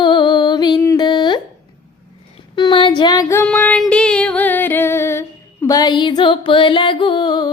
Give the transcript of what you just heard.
गोविंद. माझ्या ग मांडीवर बाई झोपला.